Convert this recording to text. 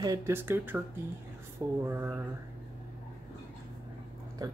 Had Disco Turkey for